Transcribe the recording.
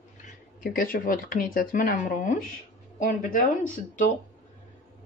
كيف كتشوفوا هاد القنيتات ما نعمروهمش، ونبداو نسدو.